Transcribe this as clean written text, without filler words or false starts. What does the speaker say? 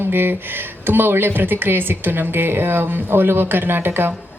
ನಮಗೆ ತುಂಬ ಒಳ್ಳೆ ಪ್ರತಿಕ್ರಿಯೆ ಸಿಕ್ತು ನಮಗೆ ಆಲ್ ಓವರ್ ಕರ್ನಾಟಕ.